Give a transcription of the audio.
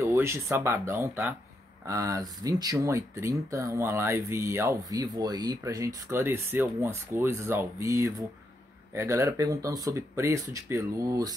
Hoje, sabadão, tá? Às 21h30, uma live ao vivo aí pra gente esclarecer algumas coisas ao vivo. A galera perguntando sobre preço de pelúcia.